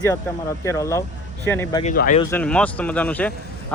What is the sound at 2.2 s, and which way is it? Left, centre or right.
Speech, centre.